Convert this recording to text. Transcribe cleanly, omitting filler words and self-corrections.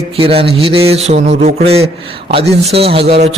किरण हिरे, सोनू रोकडे आदींसह हजारोच्या.